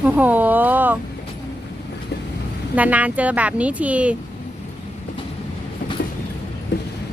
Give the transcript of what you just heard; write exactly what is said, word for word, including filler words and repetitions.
โอ้โห นานๆเจอแบบนี้ที